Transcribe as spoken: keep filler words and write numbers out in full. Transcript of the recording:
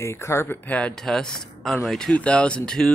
A carpet pad test on my two thousand two.